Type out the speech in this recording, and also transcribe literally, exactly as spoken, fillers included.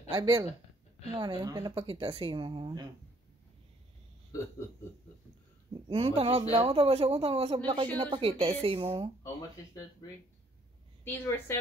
Ay, Bill. Ano na yung pinapakita sa imo, ha? Hmm, tanaw bla, tawa siya kung tanaw sa bla kay ginapakita sa imo. How much is that, Brie? These were.